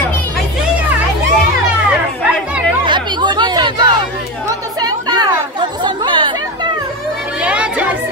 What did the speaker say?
Isaiah! Isaiah! Happy go there. Go to Santa! Go to Santa! Yes.